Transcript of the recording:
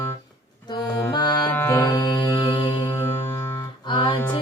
তোমাতে। আজ।